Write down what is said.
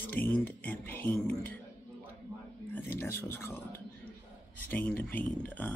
Stained and Pained. I think that's what it's called. Stained and Pained.